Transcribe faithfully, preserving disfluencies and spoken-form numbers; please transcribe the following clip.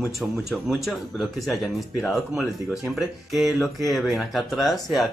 Mucho, mucho, mucho. Espero que se hayan inspirado, como les digo siempre, que lo que ven acá atrás sea